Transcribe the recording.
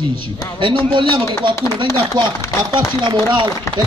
E non vogliamo che qualcuno venga qua a farci la morale.